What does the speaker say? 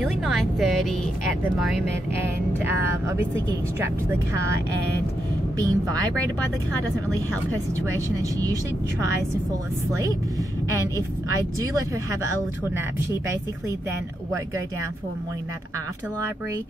Nearly 9:30 at the moment, and obviously getting strapped to the car and being vibrated by the car doesn't really help her situation, and she usually tries to fall asleep. And if I do let her have a little nap, she basically then won't go down for a morning nap after library.